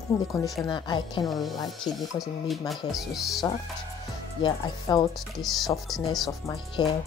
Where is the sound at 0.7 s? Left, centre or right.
Centre.